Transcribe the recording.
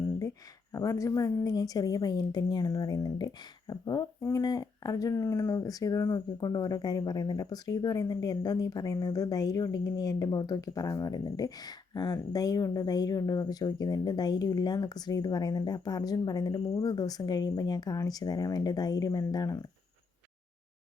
അപ്പോൾ അർജുൻ പറയുന്നുണ്ട് ഞാൻ ചെറിയ പയ്യൻ തന്നെയാണെന്ന് പറയുന്നുണ്ട്. അപ്പോൾ ഇങ്ങനെ അർജുൻ ഇങ്ങനെ ശ്രീതുവിനെ നോക്കിക്കൊണ്ട് ഓരോ കാര്യം പറയുന്നുണ്ട്. അപ്പോൾ ശ്രീതു പറയുന്നുണ്ട് എന്താ നീ പറയുന്നത്, ധൈര്യം ഉണ്ടെങ്കിൽ നീ എന്റെ മുഖത്ത് നോക്കി പറ എന്ന് പറയുന്നുണ്ട്. ധൈര്യമുണ്ടോ ധൈര്യമുണ്ടോ എന്നൊക്കെ ചോദിക്കുന്നുണ്ട്. ധൈര്യം ഇല്ല എന്നൊക്കെ ശ്രീതു പറയുന്നുണ്ട്. അപ്പോൾ അർജുൻ പറയുന്നുണ്ട് 3 ദിവസം കഴിയുമ്പോൾ ഞാൻ കാണിച്ചു തരാം എന്റെ ധൈര്യം എന്താണെന്ന്.